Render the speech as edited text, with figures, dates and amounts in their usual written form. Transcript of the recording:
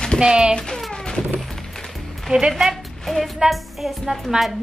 Nee. He did not, he's not mad.